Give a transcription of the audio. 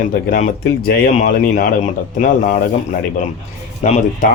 என்ற கிராமத்தில் ஜெயமாலினி நாடக மன்றத்தினால் நாடகம் நடைபெறும். நமது.